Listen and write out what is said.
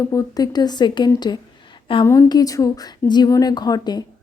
প্রত্যেকটা সেকেন্ডে এমন কিছু জীবনে ঘটে।